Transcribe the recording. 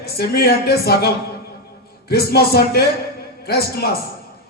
Semi అంటే సగం, Christmas అంటే క్రిస్మస్.